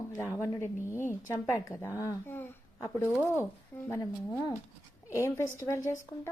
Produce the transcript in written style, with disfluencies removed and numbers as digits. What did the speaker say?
రావణుడిని చంపాడు కదా, అప్పుడు మనము ఏం ఫెస్టివల్ చేసుకుంటాం?